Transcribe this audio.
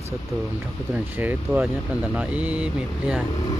Số tù trong cái tuần sẽ tua nhớ trong đó nó ít mi plia.